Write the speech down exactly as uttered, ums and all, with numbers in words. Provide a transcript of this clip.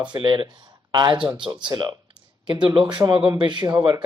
মাহফিলের আয়োজন চলছিল, কিন্তু লোক সমাগম বেশি হওয়ার।